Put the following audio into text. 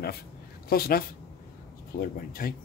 Enough. Close enough. Let's pull everybody tight.